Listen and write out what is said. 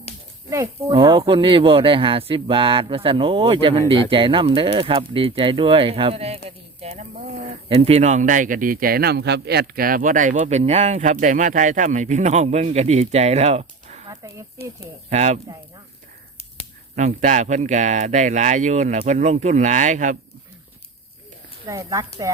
เลขปู โอ้คุณนี่โบได้50 บาทว่าสันโอ้ยจะมันดีใจน้ำเด้อครับ ดีใจด้วยครับ ก็ได้ก็ดีใจน้ำมือ เห็นพี่น้องได้ก็ดีใจน้ำครับ แอดก็บ่ได้บ่เป็นหยังครับ ได้มาทายถ้ำให้พี่น้องเบิ่งก็ดีใจแล้ว ว่าแต่ FC เถอะ ครับ ใจเนาะ น้องตาเพิ่นก็ได้หลายอยุ่นล่ะเพิ่นลงทุนหลายครับ ได้รักแส